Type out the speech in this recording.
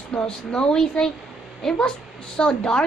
snowy thing. It was so dark.